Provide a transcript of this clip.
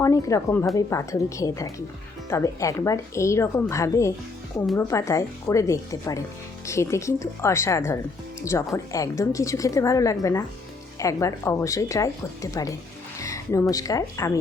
অনেক রকমভাবেই পাতুরি খেয়ে থাকি, তবে একবার এই রকমভাবে কুমড়ো পাতায় করে দেখতে পারেন, খেতে কিন্তু অসাধারণ। যখন একদম কিছু খেতে ভালো লাগবে না, একবার অবশ্যই ট্রাই করতে পারেন। নমস্কার, আমি।